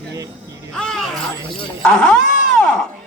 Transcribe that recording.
ఆహా!